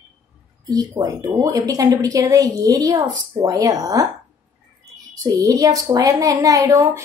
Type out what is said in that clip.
Equal to எப்படி கண்டுபிடிக்கிறது? Area of square. So area of ஸ்கொயர்னா என்ன ஆகிடும்?